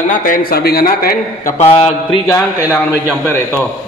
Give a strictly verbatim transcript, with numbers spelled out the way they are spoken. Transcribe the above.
Natin, sabi nga natin, kapag three gang, kailangan may jumper ito.